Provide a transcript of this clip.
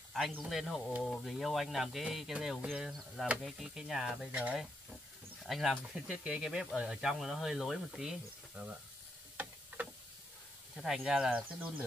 Anh cũng lên hộ người yêu anh làm cái lều kia, làm cái nhà bây giờ ấy. Anh làm thiết kế cái bếp ở trong nó hơi lối một tí. Vâng ạ. Chứ thành ra là cứ đun lửa.